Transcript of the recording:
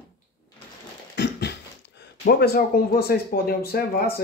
Bom, pessoal, como vocês podem observar,